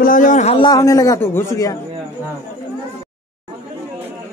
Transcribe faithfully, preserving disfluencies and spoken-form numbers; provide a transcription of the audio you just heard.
हल्ला होने लगा तो घुस गया।